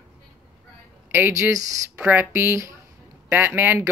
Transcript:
Aegis, Preppy, Batman.